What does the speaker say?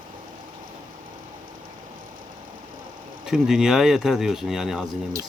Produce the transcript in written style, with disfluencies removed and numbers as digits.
Tüm dünyaya yeter diyorsun yani hazinemiz.